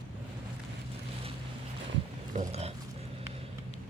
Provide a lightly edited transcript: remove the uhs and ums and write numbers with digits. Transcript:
เบิ่งค่ะ